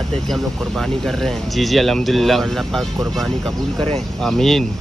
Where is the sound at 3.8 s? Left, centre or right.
Right.